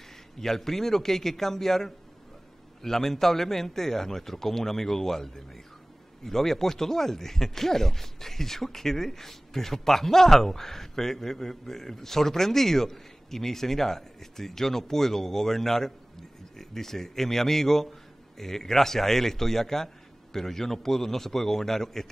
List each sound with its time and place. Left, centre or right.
0.4 s speech: centre